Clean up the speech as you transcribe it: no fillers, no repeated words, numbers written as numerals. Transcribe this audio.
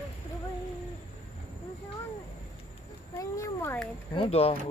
Он понимает. Ну да.